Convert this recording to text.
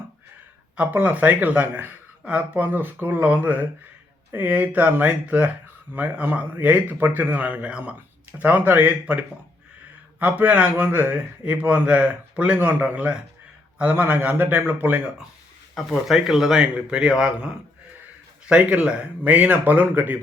அப்போல்லாம் சைக்கிள் தாங்க. அப்போ வந்து ஸ்கூலில் வந்து eighth R ninth, ஆமாம், எயித்து படிச்சிருக்கேன் நினைக்கிறேன். ஆமாம், seventh R eighth படிப்போம். அப்போவே நாங்கள் வந்து இப்போ அந்த பிள்ளைங்கன்றாங்கள்ல, அது மாதிரி நாங்கள் அந்த டைமில் பிள்ளைங்க. அப்போது சைக்கிளில் தான் எங்களுக்கு பெரிய வாகனம். சைக்கிளில் மெயினாக பலூன் கட்டியிருப்போம்.